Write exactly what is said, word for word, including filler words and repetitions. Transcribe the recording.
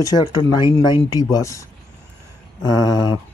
একটা nine ninety বাস।